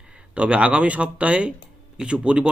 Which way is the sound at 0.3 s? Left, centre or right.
Right.